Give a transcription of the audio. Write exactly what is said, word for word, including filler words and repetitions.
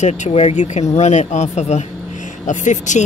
It to where you can run it off of a, a fifteen.